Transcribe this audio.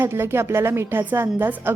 घातलं की आपल्याला मिठाचा अंदाज.